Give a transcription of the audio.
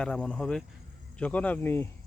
এমন হবে যখন আপনি।